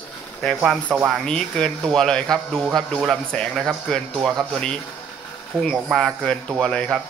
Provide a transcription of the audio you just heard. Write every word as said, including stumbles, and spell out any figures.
แต่ความสว่างนี้เกินตัวเลยครับ ดูครับดูลำแสงนะครับ เกินตัวครับตัวนี้ พุ่งออกมาเกินตัวเลยครับ